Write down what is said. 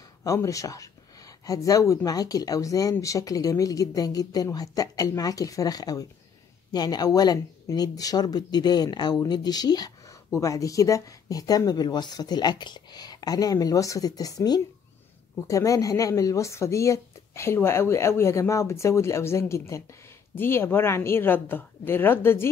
عمر شهر. هتزود معاكي الأوزان بشكل جميل جدا جدا، وهتقل معاكي الفراخ قوي. يعني اولا ندي شربة ديدان أو ندي شيح، وبعد كده نهتم بالوصفة الأكل. هنعمل وصفة التسمين، وكمان هنعمل الوصفة ديت حلوة قوي قوي يا جماعة، وبتزود الأوزان جدا. دي عبارة عن إيه؟ الردة. الردة دي.